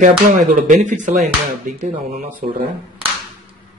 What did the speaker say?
கேப்ல நான் இதோட பெனிஃபிட்ஸ் எல்லாம் என்ன அப்படின்ட்டு நான் ஒன்று சொல்கிறேன்.